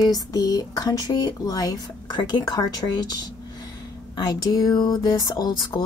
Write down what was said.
Use the Country Life Cricut cartridge. I do this old school.